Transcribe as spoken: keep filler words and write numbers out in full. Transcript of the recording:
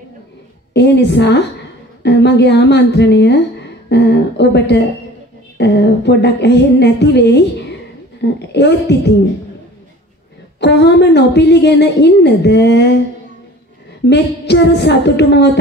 ඒ නිසා මගේ ආමන්ත්‍රණය ඔබට පොඩ්ඩක් ඇහෙන්නේ නැති වෙයි. ඒත් ඉතින් කොහොම නොපිළිගෙන ඉන්නද මෙච්චර සතුටු මොහොතක්.